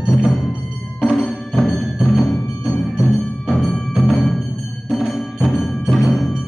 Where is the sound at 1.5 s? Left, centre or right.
Centre.